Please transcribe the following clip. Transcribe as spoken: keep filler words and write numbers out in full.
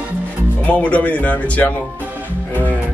Ɔmo a mo dɔ me nyinaa, mekyia mo. Eh.